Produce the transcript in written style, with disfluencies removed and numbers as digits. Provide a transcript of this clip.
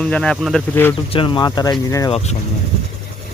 জানাই আপনাদের প্রিয় ইউটিউব চ্যানেল মা তারা ইঞ্জিনিয়ারিং ওয়ার্কশপ।